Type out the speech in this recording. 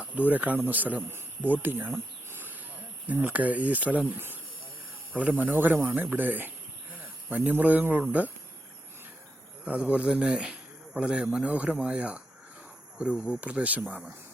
ദൂരെ കാണുന്ന സ്ഥലം ബോട്ടിംഗ് ആണ്. നിങ്ങൾക്ക് ഈ സ്ഥലം വളരെ മനോഹരമാണ്. ഇവിടെ വന്യമൃഗങ്ങളുണ്ട്. അതുപോലെ തന്നെ വളരെ മനോഹരമായ ഒരു ഭൂപ്രദേശമാണ്.